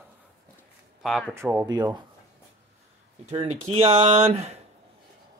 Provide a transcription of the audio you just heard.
Paw Patrol deal. You turn the key on.